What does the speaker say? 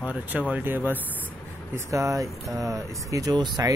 और अच्छा क्वालिटी है। बस इसकी जो साइड।